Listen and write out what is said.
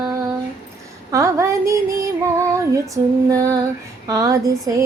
అవనిని మోయుచున్న Adisesha.